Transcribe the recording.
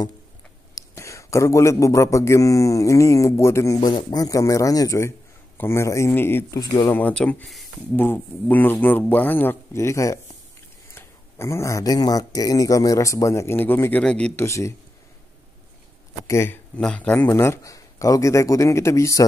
Karena gue lihat beberapa game ini ngebuatin banyak banget kameranya coy. Kamera ini itu segala macam bener-bener banyak. Jadi kayak emang ada yang make ini kamera sebanyak ini, gue mikirnya gitu sih. Oke, nah kan benar. Kalau kita ikutin kita bisa.